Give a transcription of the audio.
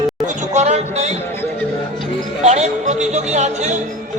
কিছু করার নেই, অনেক প্রতিযোগী আছে।